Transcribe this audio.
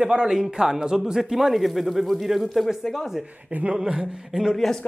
Parole in canna, sono 2 settimane che vi dovevo dire tutte queste cose e non riesco.